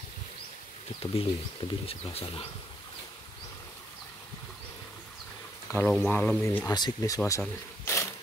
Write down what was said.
Itu tebing, tebing sebelah sana. Kalau malam ini asik nih suasana.